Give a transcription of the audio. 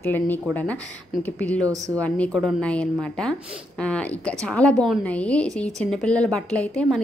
బట్టలన్నీ కూడా మనకి పిల్లోస్ అన్నీ కూడా ఉన్నాయి అన్నమాట. ఇక చాలా బాగున్నాయి ఈ చిన్నపిల్లల బట్టలు అయితే. మన.